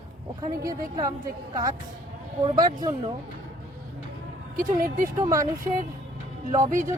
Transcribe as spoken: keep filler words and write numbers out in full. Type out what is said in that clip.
ওখানে গিয়ে দেখলাম যে কাজ করবার জন্য কিছু নির্দিষ্ট মানুষের লবি।